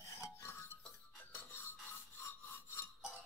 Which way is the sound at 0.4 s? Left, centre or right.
Left.